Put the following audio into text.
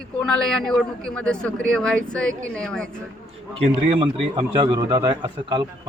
कोणाला या निवडणुकीमध्ये सक्रिय व्हायचं आहे की नाही व्हायचं. केंद्रीय मंत्री आमच्या विरोधात आहे असं काल.